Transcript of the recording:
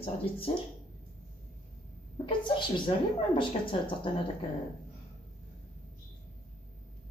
غادي تسيح، ما كتسيحش بزاف، المهم باش كتعطينا داك.